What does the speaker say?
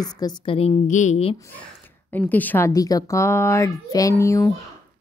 Discuss करेंगे इनके शादी का कार्ड, वेन्यू।